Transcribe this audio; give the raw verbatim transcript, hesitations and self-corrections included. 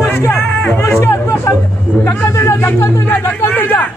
ढक्कन जा, ढक्कन जा, ढक्कन जा।